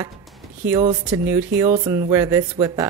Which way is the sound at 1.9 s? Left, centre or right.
Centre.